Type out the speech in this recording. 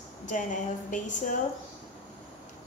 Then I have basil.